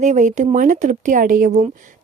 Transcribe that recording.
வைத்து மன திருப்தி அடையவும்.